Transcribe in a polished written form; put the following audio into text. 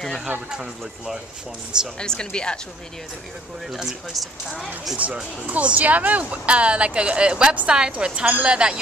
Gonna have a kind of like live performance And it's going to be actual video that we recorded as opposed to found. Exactly. Cool. Do you have a website or a Tumblr that you